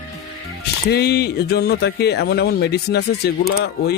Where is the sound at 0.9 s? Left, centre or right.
Left.